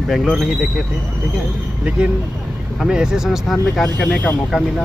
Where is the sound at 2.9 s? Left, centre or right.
Centre.